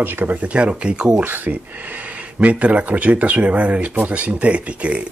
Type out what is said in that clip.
Perché è chiaro che i corsi, mettere la crocetta sulle varie risposte sintetiche,